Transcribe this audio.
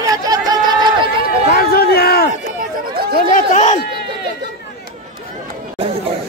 चल सोनिया, सोनिया चल।